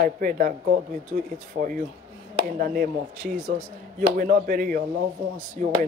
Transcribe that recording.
I pray that God will do it for you in the name of Jesus. You will not bury your loved ones. You will